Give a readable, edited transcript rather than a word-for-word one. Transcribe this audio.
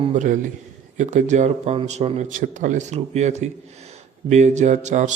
અમરેલી 1546 રૂપિયાથી 2400.